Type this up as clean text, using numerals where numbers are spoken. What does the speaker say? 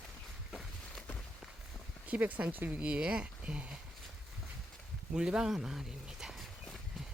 기백산 줄기의 물레방아 마을입니다.